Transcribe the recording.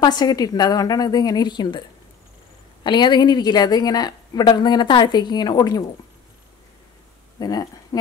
പശ കെട്ടിയിട്ടുണ്ട്, അതുകൊണ്ടാണ് ഇത് ഇങ്ങനെ ഇരിക്കുന്നത്. അല്ലെങ്കിൽ അതിങ്ങനെ ഇരിക്കില്ല, അതിങ്ങനെ വിടർന്ന് ഇങ്ങനെ താഴത്തേക്ക് ഇങ്ങനെ ഒടിഞ്ഞു പോകും. ഇതിന്.